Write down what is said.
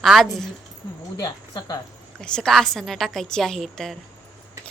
आज? उद्या सकाळ. कसं का असताना टाकायची आहे तर.